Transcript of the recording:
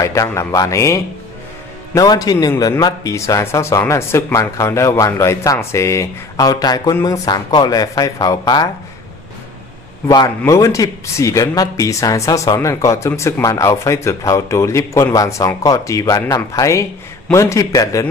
တင်းၼမ်ဝႃႈၼႆ။ ၼႂ်းဝၼ်းထီႉ 1 လိူၼ်မၢတ်ႉၶျ် ပီ 2022 ၼၼ်ႉ သိုၵ်းမၢၼ်ႈၶဝ်ႈၼႂ်းဝၢၼ်ႈလွႆၸၢင်ႉသေ ဢဝ်တၢႆၵူၼ်းမိူင်းသၢမ်ၵေႃႉလႄႈ ၾႆးၽဝ်ပႃးဝၢၼ်ႈ။ မိူဝ်ႈဝၼ်းထီႉ 4 လိူၼ်မၢတ်ႉၶျ် ပီ 2022 ၼၼ်ႉၵေႃႈ ၸုမ်းသိုၵ်းမၢၼ်ႈဢဝ်ၾႆးၸုတ်ႇၽဝ်တူဝ်လိပ်းၵူၼ်းဝၢၼ်ႈသွင်ၵေႃႉ တီႈဝၢၼ်ႈၼမ်ႉၾႆး။ မိူဝ်ႈဝၼ်းထီႉ 8 လိူၼ်